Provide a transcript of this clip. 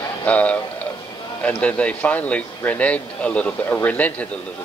And then they finally reneged a little bit, or relented a little.